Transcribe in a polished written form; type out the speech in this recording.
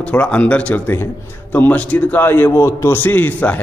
थोड़ा अंदर चलते हैं तो मस्जिद का ये वो तोसी हिस्सा है।